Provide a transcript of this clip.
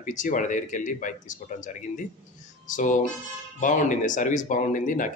అనిపించి వాళ్ళ దగ్గరికి వెళ్ళి బైక్ తీసుకోవడం జరిగింది. సో బాగుండింది, సర్వీస్ బాగుండింది నాకు.